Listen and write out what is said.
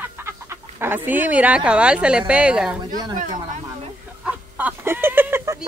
Así, mira, cabal se le pega. Buen día, no se quema las manos.